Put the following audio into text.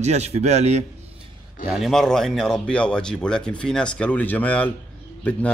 جاش في بالي يعني مرة اني اربيه أو أجيبه، لكن في ناس قالوا لي جمال بدنا.